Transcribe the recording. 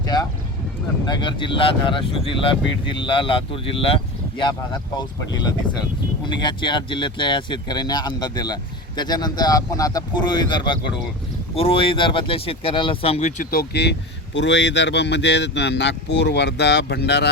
नगर जिल्हा, धाराशिव जिल्हा, बीड जिल्हा, लातूर जिल्हा या भागात पाऊस पडलेला दिसेल. पुणे ह्या चार जिल्ह्यातल्या या शेतकऱ्यांनी अंदाज दिला. त्याच्यानंतर आपण आता पूर्व विदर्भाकडे वळू. पूर्व विदर्भातल्या शेतकऱ्याला सांगू इच्छितो की पूर्व विदर्भामध्ये नागपूर, वर्धा, भंडारा.